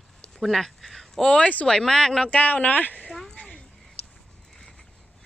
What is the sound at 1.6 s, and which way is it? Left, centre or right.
Speech, centre.